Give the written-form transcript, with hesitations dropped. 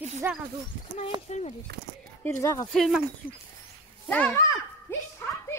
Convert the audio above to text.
Wie du Sarah so. Komm mal her, ich filme dich. Wie du Sarah, film mal. Sarah! Ich hab dich!